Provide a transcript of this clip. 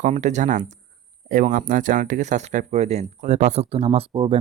কমেন্টে জানান এবং আপনার চ্যানেলটিকে সাবস্ক্রাইব করে দিন। সকলে পাঁচ ওয়াক্ত নামাজ পড়বেন।